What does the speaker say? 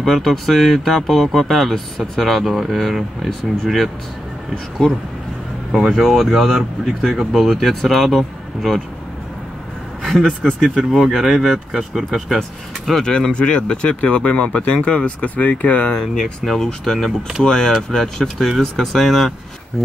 Dabar toksai tepalo kvapelis atsirado ir eisim žiūrėt iš kur. Pavažiavau atgal dar lyg tai, kad balutė atsirado. Žodžiu. Viskas kaip ir buvo gerai, bet kažkur kažkas. Žodžiu, einam žiūrėt, bet šiaip tai labai man patinka, viskas veikia, nieks nelūžta, nebuksuoja, flat shiftai, viskas eina.